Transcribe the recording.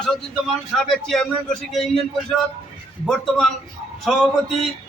আসাদুজ্জামান, সাবেক chairman ঘোষিকা union পরিষদ, বর্তমান সভাপতি।